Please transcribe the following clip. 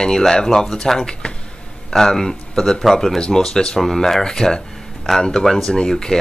Any level of the tank. But the problem is most of it's from America, and the ones in the UK.